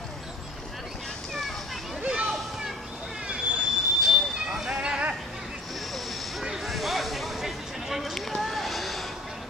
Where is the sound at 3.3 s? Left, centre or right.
Centre.